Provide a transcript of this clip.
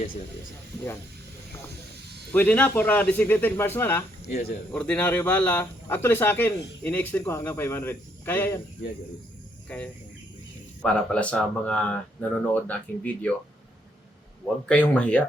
Yes, sir. Yes, sir. Yan. Pwede na for designated marksman, ha? Yes, sir. Ordinary bala. Actually sa akin, ini-extend ko hanggang 500. Kaya yan. Yes, sir. Yes. Kaya. Para pala sa mga nanonood na aking video, huwag kayong mahiya.